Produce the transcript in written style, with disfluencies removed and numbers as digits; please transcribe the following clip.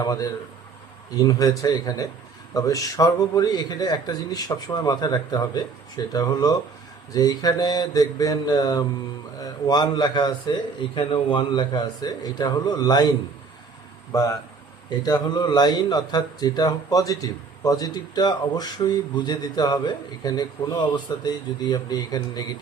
আমাদের ইন হয়েছে এখানে। তবে সর্বোপরি এখানে একটা জিনিস সবসময় মাথায় রাখতে হবে, সেটা হলো যে এইখানে দেখবেন 1 লেখা আছে, এখানেও 1 লেখা আছে। এটা হলো লাইন, বা এটা হলো লাইন, অর্থাৎ যেটা পজিটিভ, পজিটিভটা অবশ্যই বুঝে দিতে হবে। এখানে কোনো অবস্থাতেই যদি আপনি এখানে নেগেটিভ।